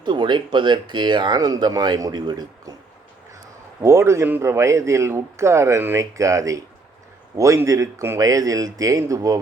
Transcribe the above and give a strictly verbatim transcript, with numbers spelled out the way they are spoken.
உழைப்பதற்கு ஆனந்தமாய் முடிவெடுக்கும். ஓடுகின்ற வயதில் உட்கார நினைக்காதே, ஓய்ந்திருக்கும் வயதில் தேய்ந்து போ.